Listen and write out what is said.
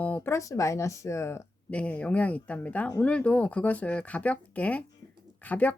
플러스 마이너스 네, 영향이 있답니다. 오늘도 그것을 가볍게.